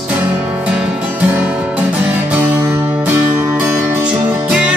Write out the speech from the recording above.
To get